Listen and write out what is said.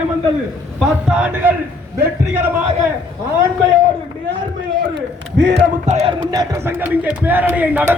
வந்தது. 10 ஆண்டுகள் வெற்றிகரமாக ஆண்மையோடு நேர்மையோடு வீரமுத்தரையர் முன்னேற்ற சங்கம் இங்கே பேரணியை.